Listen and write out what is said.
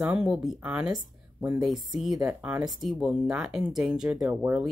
Some will be honest when they see that honesty will not endanger their worldly